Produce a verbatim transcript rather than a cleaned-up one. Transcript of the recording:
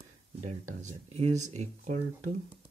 Delta Z is equal to.